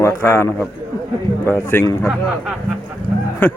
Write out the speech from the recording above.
ราคานะครับ บาซิงครับ